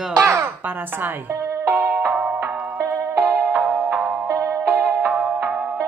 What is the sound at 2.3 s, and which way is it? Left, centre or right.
Music, right.